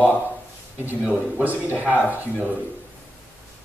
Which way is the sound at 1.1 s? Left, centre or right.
Right.